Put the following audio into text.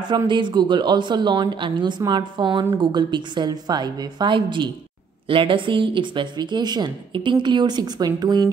From this, Google also launched a new smartphone, Google Pixel 5a 5G. Let us see its specification. It includes 6.2-inch